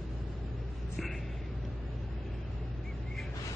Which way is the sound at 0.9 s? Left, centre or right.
Centre.